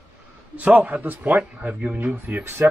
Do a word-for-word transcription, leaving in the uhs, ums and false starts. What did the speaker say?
So at this point, I've given you the acceptance.